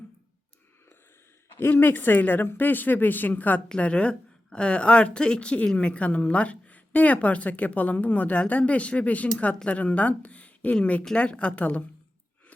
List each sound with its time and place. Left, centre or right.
1.7 s a woman's voice: left